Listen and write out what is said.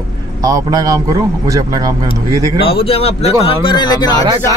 आप अपना काम करो, मुझे अपना काम करने दो। ये देख रहे हो बाबूजी, हम अपना काम कर रहे हैं, लेकिन आगे।